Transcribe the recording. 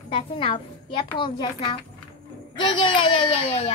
That's enough. You apologize now. Yeah.